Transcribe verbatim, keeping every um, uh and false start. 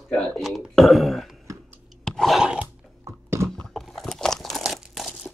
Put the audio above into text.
Got ink.